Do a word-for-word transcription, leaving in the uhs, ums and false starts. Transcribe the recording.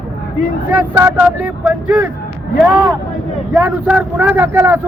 तीनशे साठ ऑब्लिक पंचवीस या यानुसार गुन्हा दाखल असून.